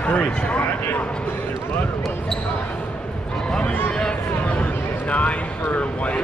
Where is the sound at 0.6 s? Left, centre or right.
Left.